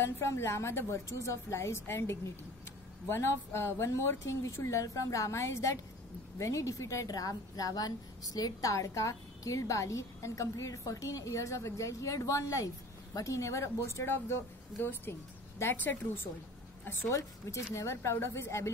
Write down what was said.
Learn from Rama the virtues of lies and dignity. One more thing we should learn from Rama is that when he defeated Ravan, slayed Tadka, killed Bali, and completed 14 years of exile, he had one life, but he never boasted of those things. That's a true soul. A soul which is never proud of his ability.